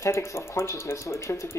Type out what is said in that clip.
Aesthetics of consciousness so intrinsically.